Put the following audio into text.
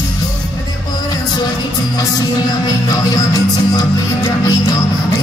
And it put so into my seal, let me know you need to my bleed, let me know.